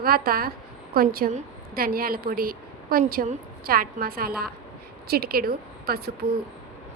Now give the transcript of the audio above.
తర్వాత కొంచెం ధనియాల పొడి, కొంచెం చాట్ మసాలా, చిటికెడు పసుపు.